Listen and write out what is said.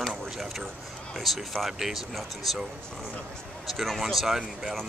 Turnovers after basically 5 days of nothing. So it's good on one side and bad on